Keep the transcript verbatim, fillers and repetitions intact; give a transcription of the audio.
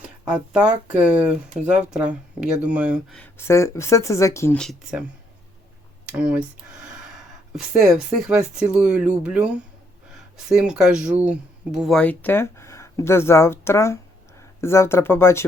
А так, е, завтра, я думаю, все, все це закінчиться. Ось. Все, всіх вас цілую, люблю. Всім кажу, бувайте. До завтра. Завтра побачимо.